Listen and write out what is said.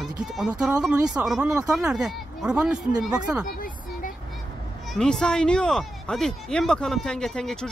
Hadi git, anahtarı aldın mı Nisa? Arabanın anahtarı nerede? Arabanın üstünde mi? Baksana. Baba üstünde. Nisa iniyor. Hadi in bakalım tenge tenge çocuk.